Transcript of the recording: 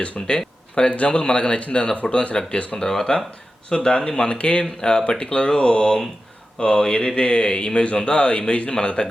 చేసుకుంటే, for example మనకు నచ్చిన దాని ఫోటోని సెలెక్ట్ చేసుకున్న తర్వాత, సో దాన్ని మనకే పర్టికులర్ ఏదైతే ఇమేజ్ ఉందో ఆ ఇమేజ్ని మనకు తగ్గ.